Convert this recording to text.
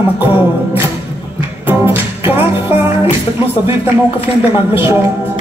מכות. כאפה, הסתכלו סביב, אתם מוקפים במגלשות.